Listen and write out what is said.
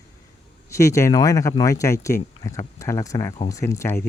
ชี้ใจน้อยนะครับ น้อยใจเก่งนะครับ ถ้าลักษณะของเส้นใจที่